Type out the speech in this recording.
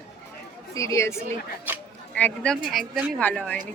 Seriously একদমই একদমই ভালো হয়নি।